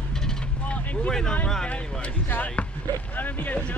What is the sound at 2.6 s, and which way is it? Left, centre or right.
Basketball bounce, left.